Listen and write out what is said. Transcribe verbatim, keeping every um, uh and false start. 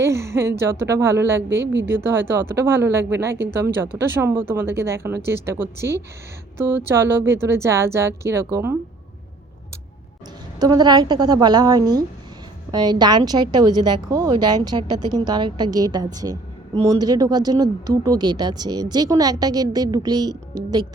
যতটা ভালো লাগবে ভিডিওতে হয়তো অতটা ভালো লাগবে না, কিন্তু আমি যতটা সম্ভব তোমাদেরকে দেখানোর চেষ্টা করছি। তো চলো ভেতরে যা যাক কীরকম। তোমাদের আরেকটা কথা বলা হয়নি, ডান সাইডটা ওই যে দেখো, ওই ডান সাইডটাতে কিন্তু আরেকটা গেট আছে। মন্দিরে ঢোকার জন্য দুটো গেট আছে, যে কোনো একটা গেট দিয়ে ঢুকলেই দেখতে।